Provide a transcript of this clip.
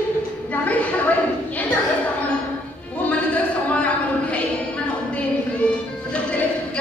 ده عمايل حلواني. يعني انت درست عمارة؟ وهم اللي درسوا عمارة عملوا بيها إيه؟ ما أنا قدامك اهو فضلت الف.